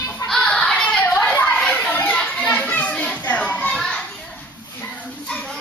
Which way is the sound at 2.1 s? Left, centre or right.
Centre.